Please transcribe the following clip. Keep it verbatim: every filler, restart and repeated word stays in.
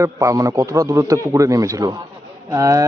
পা- মানে কতটা দূরত্বে পুকুরে নেমেছিল? আহ,